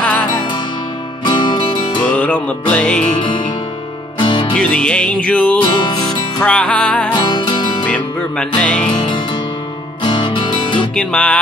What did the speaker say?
Blood on the blade, hear the angels cry. Remember my name, look in my